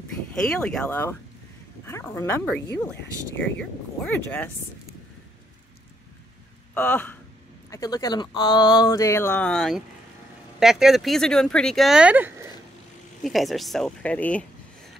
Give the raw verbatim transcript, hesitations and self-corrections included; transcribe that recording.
Pale yellow. I don't remember you last year. You're gorgeous. Oh, I could look at them all day long. Back there, the peas are doing pretty good. You guys are so pretty.